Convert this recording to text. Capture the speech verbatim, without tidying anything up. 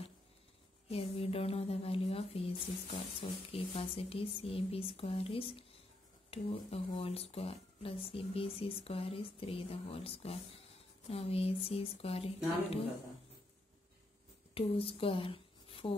Here we don't know the value of A C square, so keep as it is. A B square is two the whole square plus B C square is three the whole square. Now A C square equal to two square four.